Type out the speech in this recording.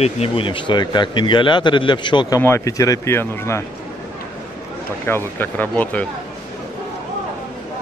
Не будем, что и как. Ингаляторы для пчел, кому апитерапия нужна. Показывают, как работают.